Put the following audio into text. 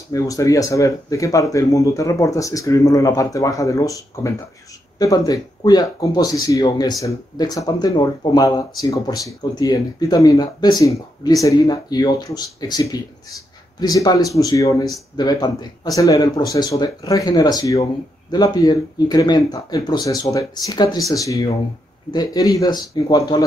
Me gustaría saber de qué parte del mundo te reportas, escribímelo en la parte baja de los comentarios. Bepanthen, cuya composición es el dexapantenol, pomada 5%. Contiene vitamina B5, glicerina y otros excipientes. Principales funciones de Bepanthen: acelera el proceso de regeneración de la piel, incrementa el proceso de cicatrización de heridas. En cuanto a la